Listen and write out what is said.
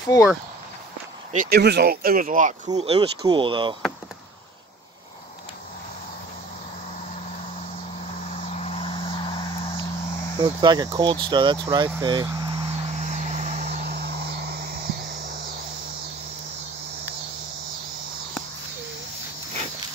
Four. It was a lot cool. It was cool though. Looks like a cold star. That's what I say.